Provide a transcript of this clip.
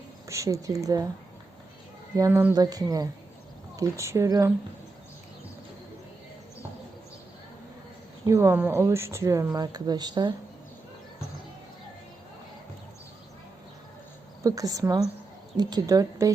Bu şekilde yanındakini geçiyorum. Yuvamı oluşturuyorum arkadaşlar. Bu kısma 2, 4, 5.